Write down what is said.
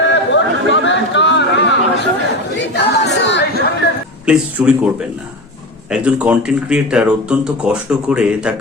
Please চুরি করবেন না। একজন কন্টেন্ট ক্রিয়েটার অত্যন্ত কষ্ট করে তার